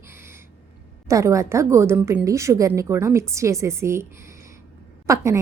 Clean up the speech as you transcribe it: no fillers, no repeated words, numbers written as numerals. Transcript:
తర్వాత గోధుమ పిండి, షుగర్ని కూడా మిక్స్ చేసేసి పక్కన.